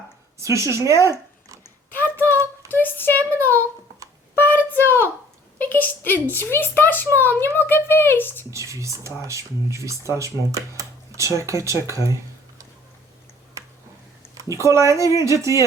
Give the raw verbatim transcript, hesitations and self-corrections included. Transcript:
Słyszysz mnie? Tato, tu jest ciemno. Bardzo. Jakieś y, drzwi z taśmą, nie mogę wyjść. Drzwi z taśmą, drzwi z taśmą. Czekaj, czekaj. Nikola, ja nie wiem, gdzie ty.